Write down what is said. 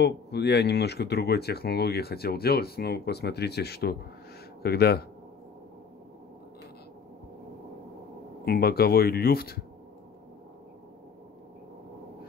Я немножко другой технологии хотел делать, но посмотрите, что когда боковой люфт.